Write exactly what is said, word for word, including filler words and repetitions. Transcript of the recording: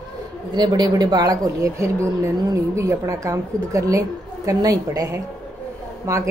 इतने बड़े बड़े बालक हो लिए फिर भी उनने नू नहीं भी अपना काम खुद कर ले, करना ही पड़े है। माँ के।